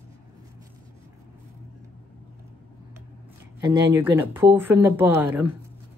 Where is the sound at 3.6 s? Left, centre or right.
Centre.